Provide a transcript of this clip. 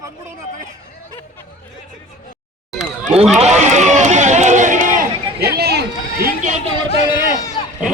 ಎಲ್ಲ ಹಿಂಗೆ ಅಂತ ಓಡ್ತಾ ಇದ್ದಾರೆ.